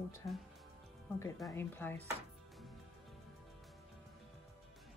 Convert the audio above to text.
Water. I'll get that in place.